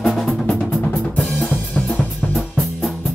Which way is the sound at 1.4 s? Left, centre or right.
Left.